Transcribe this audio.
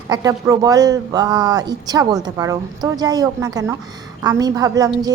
একটা প্রবল ইচ্ছা বলতে পারো। তো যাই হোক না কেন, আমি ভাবলাম যে।